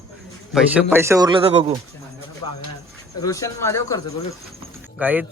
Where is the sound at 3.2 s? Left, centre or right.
Centre.